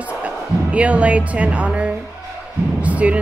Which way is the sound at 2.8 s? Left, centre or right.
Centre.